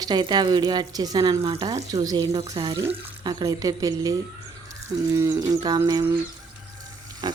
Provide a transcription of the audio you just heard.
Next అయితే ఆ video add చేశాను అనమాట, చూసేయండి ఒకసారి. అక్కడైతే పెళ్ళి, ఇంకా మేము.